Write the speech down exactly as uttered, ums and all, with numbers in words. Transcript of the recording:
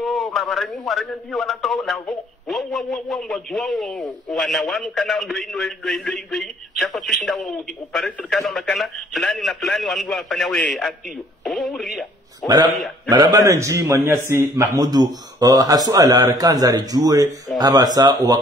Mabarani wareme mbio wana so na wo wo wo wo wo ngwajua wana wanu kana ndo ndo ndo ndo ndo shaka tushinda wo upare serikali makana fulani na fulani wanu wafanya we atiyo o uria. Maraba menji mwanyasi Mahmudu, uh, hasuala rekanza rejue habasa.